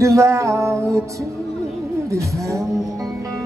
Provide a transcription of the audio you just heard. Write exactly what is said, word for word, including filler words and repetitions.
Vow to defend.